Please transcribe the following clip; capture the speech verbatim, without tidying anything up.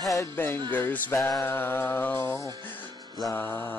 Headbanger's vow. La.